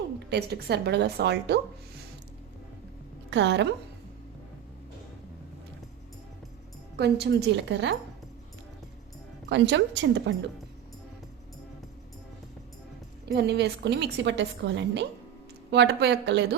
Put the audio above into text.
టేస్ట్కి సరిపడగా సాల్ట్, కారం, కొంచెం జీలకర్ర, కొంచెం చింతపండు, ఇవన్నీ వేసుకుని మిక్సీ పట్టేసుకోవాలండి. వాటర్ పోయక్కర్లేదు.